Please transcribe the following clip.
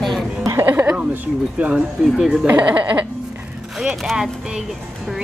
I promise you we figured that out. Look at Dad's big burrito.